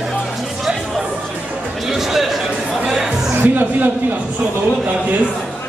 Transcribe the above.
Chwila, chwila, chwila, z przodu, tak jest.